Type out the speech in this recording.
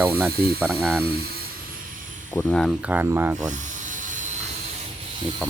จ้าหน้าที่พนักงาน คนงานคานมาก่อน นี่ประ